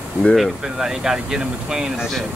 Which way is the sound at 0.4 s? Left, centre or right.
Centre.